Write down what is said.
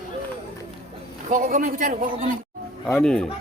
Koko gamay kutsara, koko gamay. 아니.